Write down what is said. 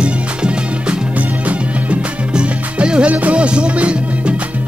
أيوه هذه 300.